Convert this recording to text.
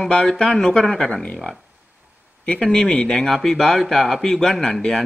භාවිතා නොකරන කරන ඒවා. ඒක නෙමෙයි. දැන් අපි උගන්වන්න යන්නේ.